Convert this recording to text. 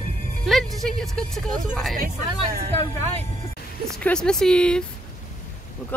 Lynn, do you think it's good to go to right? I like to go right. It's Christmas Eve. We've got